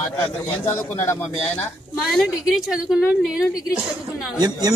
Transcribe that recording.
ఏం చదువుకున్నాడమ్మా మీ ఆయన? మా ఆయన డిగ్రీ చదువుకున్నాడు, నేను డిగ్రీ చదువుకున్నాను.